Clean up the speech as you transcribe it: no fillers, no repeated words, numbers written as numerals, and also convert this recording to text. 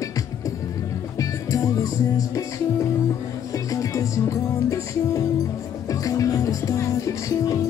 Tal vez es pasión, darte sin condición, calmar esta adicción.